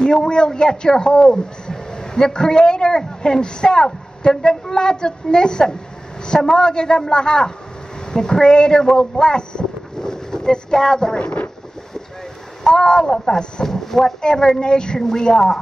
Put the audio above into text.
You will get your homes. The Creator Himself, the Creator will bless this gathering. All of us, whatever nation we are.